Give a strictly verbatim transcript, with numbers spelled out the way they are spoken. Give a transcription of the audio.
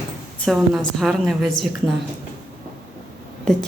Це у нас гарний вид з вікна.